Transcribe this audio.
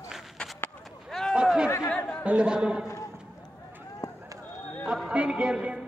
अच्छी बल्लेबाजी। अब 3 गेंद।